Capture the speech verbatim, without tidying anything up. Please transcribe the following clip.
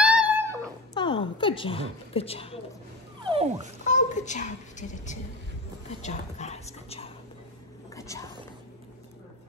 Oh, good job. Good job. Oh, good job. You did it too. Good job, guys. Good job. Good job.